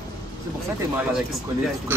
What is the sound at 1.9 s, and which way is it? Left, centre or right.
Speech, centre.